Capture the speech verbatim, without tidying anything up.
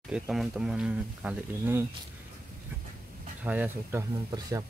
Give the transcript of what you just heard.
Oke teman-teman, kali ini saya sudah mempersiapkan.